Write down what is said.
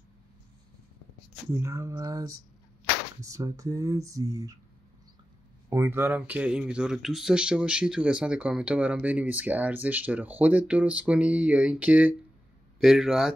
این هم از قسمت زیر. امیدوارم که این ویدیو رو دوست داشته باشی. تو قسمت کامنت ها برام بنویس که ارزش داره خودت درست کنی یا اینکه بری راحت.